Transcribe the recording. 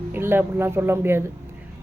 இல்லை அப்படின்லாம் சொல்ல முடியாது.